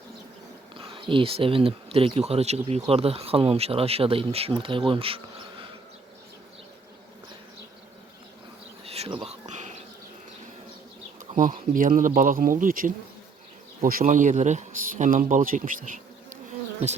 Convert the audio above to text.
İyi, sevindim. Direkt yukarı çıkıp yukarıda kalmamışlar. Aşağıda inmiş, yumurtayı koymuş. Şuna bak. Ama bir yanda da bal akımı olduğu için boşalan yerlere hemen balı çekmişler. Mesela.